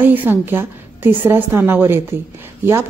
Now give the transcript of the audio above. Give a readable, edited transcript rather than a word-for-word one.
ही संख्या तिसऱ्या स्थानावर येते. या.